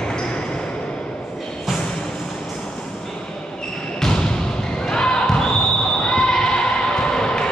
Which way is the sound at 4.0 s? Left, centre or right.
Centre.